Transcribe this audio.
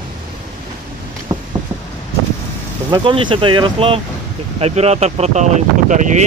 Знакомьтесь, это Ярослав, оператор портала Infocar.ua.